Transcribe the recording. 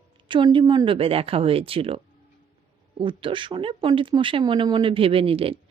চণ্ডীমণ্ডপে দেখা হয়েছিল। উত্তর শুনে পণ্ডিত মশাই মনে মনে ভেবে নিলেন।